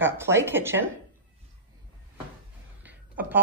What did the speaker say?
Got Play Kitchen, a